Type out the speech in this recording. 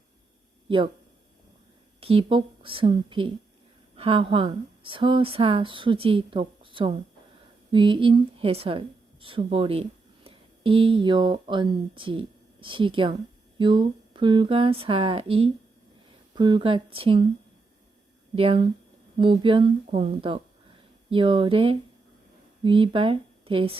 역 기복승피 하황 서사수지독송 위인해설 수보리 이요언지 시경 유 불가사의 불가칭 량 무변공덕 열애 위발 대승.